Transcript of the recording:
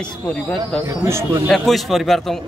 21 poribar tong,